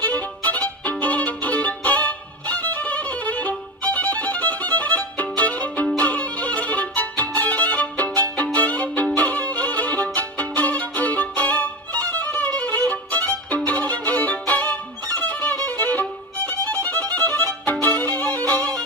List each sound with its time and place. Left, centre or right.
0.0 s violin: left
5.9 s music: centre
8.5 s violin: centre
18.5 s music: left